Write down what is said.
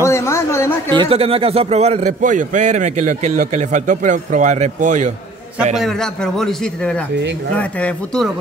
Lo demás que Y esto que no alcanzó a probar el repollo, espéreme, que lo que le faltó probar el repollo. Sapo, de verdad, pero vos lo hiciste de verdad. Sí, claro. No, este ve futuro.